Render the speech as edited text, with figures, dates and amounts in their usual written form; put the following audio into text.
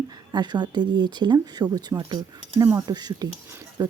আর সাথে দিয়েছিলাম সবুজ মটর, মানে মটরশুঁটি। তো।